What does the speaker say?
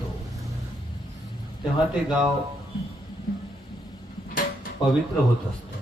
तेव्हा ते गाव पवित्र होत असतं.